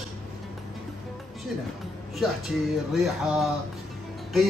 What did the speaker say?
شنو شو احكي، الريحة.